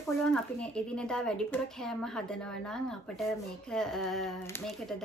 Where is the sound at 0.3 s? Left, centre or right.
Centre.